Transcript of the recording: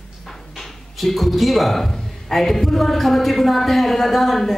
She could give up. ඇයට පුළුවන්කම තිබුණා අතහැරලා දාන්න.